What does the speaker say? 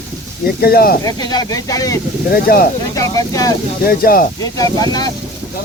41, 41, 42, 43, 43, 45, 46, 46, 50.